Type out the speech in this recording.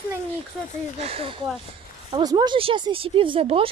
Не кто-то из нашего класса. А возможно, сейчас SCP в заброшке.